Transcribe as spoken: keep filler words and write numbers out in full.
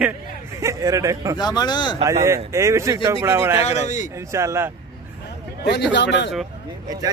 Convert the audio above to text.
Array देखो आज ए भी टिकटॉक बड़ा बड़ा करे इंशाअल्लाह। टिकटॉक बड़े।